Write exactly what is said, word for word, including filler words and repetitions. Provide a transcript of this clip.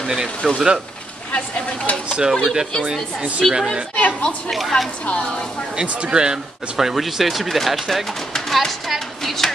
And then it fills it up. Has everything. What So we're definitely Instagramming it. They have ultimate Fanta. Instagram. That's funny. Would you say it should be the hashtag? Hashtag the future.